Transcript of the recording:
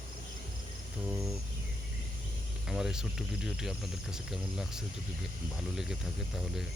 তো আমার এই ছোট্ট ভিডিওটি আপনাদের কাছে কেমন লাগছে, যদি ভালো লেগে থাকে তাহলে।